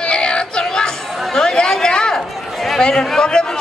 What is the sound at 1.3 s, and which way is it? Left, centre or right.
Chatter, centre.